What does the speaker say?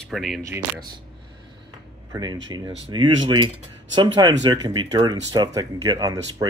Pretty ingenious. Pretty ingenious. And usually, sometimes there can be dirt and stuff that can get on the spray.